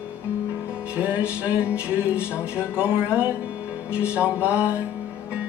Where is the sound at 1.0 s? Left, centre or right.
Centre.